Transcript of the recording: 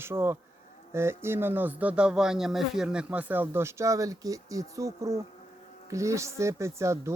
Що іменно з додаванням ефірних масел до щавельки і цукру кліщ сипеться.